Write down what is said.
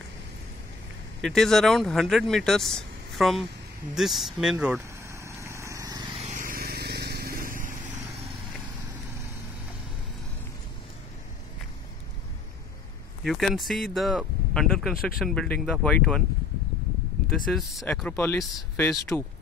It is around 100 meters from this main road. You can see the under construction building, the white one. This is Acropolis Phase 2.